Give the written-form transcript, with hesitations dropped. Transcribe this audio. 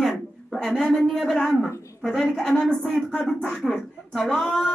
وأمام النيابة العامة، كذلك أمام السيد قاضي التحقيق.